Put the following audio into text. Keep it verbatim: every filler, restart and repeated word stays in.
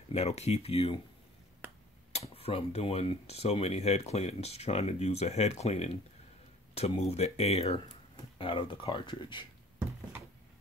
And that'll keep you from doing so many head cleanings, trying to use a head cleaning to move the air out of the cartridge.